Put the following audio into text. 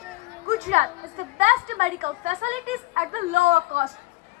Gujarat has the best medical facilities at the lower cost.